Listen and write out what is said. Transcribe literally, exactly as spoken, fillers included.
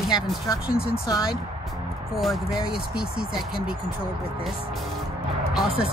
We have instructions inside for the various species that can be controlled with this. Also